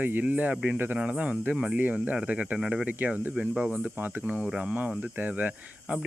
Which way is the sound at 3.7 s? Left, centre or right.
Right.